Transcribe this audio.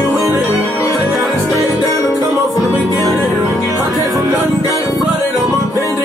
Winning. I gotta stay down to come up from the beginning. I came from nothing, got it flooded on my pendant.